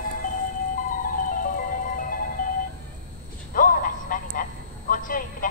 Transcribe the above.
ドアが閉まります。ご注意ください。